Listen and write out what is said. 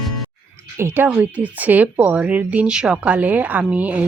এটা হইতেছে পরের দিন সকালে আমি এই।